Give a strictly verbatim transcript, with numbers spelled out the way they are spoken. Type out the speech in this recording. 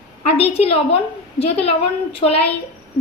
আর দিয়েছি লবণ, যেহেতু লবণ ছোলায়।